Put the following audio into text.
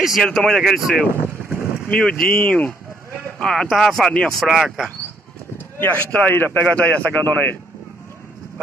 Esse é do tamanho daquele seu. Miudinho. A tarrafadinha fraca. E as traíras, pega a traíra, essa grandona aí.